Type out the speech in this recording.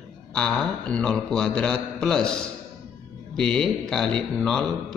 A 0 kuadrat plus B kali 0.